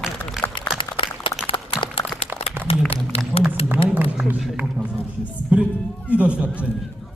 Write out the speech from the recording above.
Jednak na końcu najważniejszy okazał się spryt i doświadczenie.